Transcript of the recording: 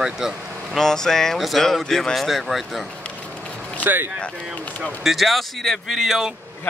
Right there. You know what I'm saying? We That's a whole different stack right there. Say, did y'all see that video?